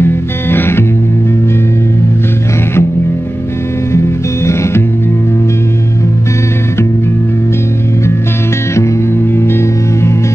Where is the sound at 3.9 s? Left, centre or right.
Left.